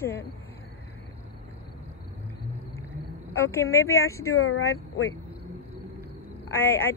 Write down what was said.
Okay, maybe I should do a rival. Wait. I